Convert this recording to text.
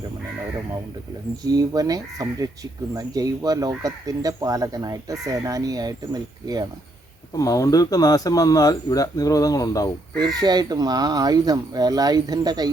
സുബ്രഹ്മണ്യൻ ഓരോ മൗണ്ടുകളും ജീവനെ സംരക്ഷിക്കുന്ന ജൈവ ലോകത്തിന്റെ പാലകനായിട്ട് സേനാനിയായിട്ട് നിൽക്കുകയാണ്. അപ്പം മൗണ്ടുകൾക്ക് നാശം വന്നാൽ ഇവിടെ അഗ്നിപർവ്വതങ്ങളുണ്ടാവും. തീർച്ചയായിട്ടും ആ ആയുധം വേലായുധന്റെ കയ്യിൽ.